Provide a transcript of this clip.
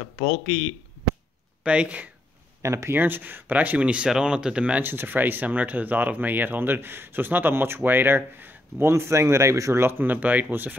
A bulky bike in appearance, but actually when you sit on it, the dimensions are very similar to that of my 800, so it's not that much wider. One thing that I was reluctant about was the